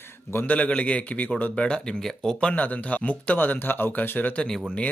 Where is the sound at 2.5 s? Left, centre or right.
Left.